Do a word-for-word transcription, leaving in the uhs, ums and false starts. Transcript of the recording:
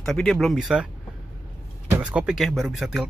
Tapi dia belum bisa teleskopik ya, baru bisa tilt.